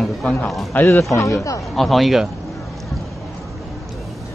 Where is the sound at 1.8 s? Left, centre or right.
Centre.